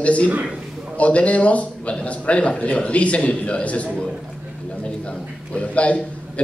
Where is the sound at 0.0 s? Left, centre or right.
Left.